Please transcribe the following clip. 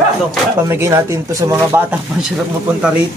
Ito, pamigay natin to sa mga bata pa siya pupunta rito.